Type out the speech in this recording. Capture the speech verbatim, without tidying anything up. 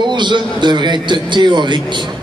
Devrait être théorique.